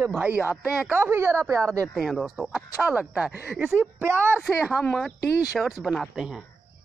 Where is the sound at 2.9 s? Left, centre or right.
Centre.